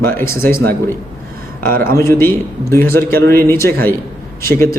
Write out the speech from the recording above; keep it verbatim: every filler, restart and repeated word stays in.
বা এক্সারসাইজ না করি। আর আমি যদি দুই হাজার ক্যালোরির নিচে খাই, সেক্ষেত্রে।